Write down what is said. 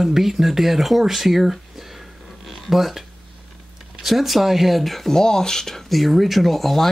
Beating a dead horse here, but since I had lost the original